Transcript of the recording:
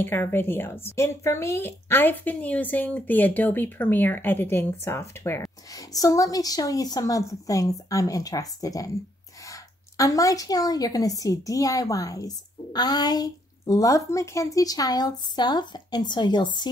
Our videos. And for me, I've been using the Adobe Premiere editing software. So let me show you some of the things I'm interested in. On my channel, you're going to see DIYs. I love MacKenzie Childs stuff, and so you'll see